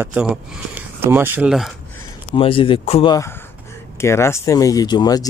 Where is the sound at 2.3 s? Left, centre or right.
Left.